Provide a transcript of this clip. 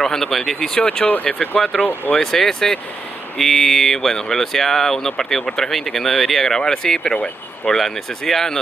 Trabajando con el 10-18, F4, OSS y bueno, velocidad 1 partido por 320, que no debería grabar así, pero bueno, por la necesidad no.